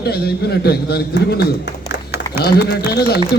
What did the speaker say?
అది అయిపోయినట్టే, ఇంక దానికి తిరుగుండదు. క్యాబినెట్ అనేది అల్టిమేట్.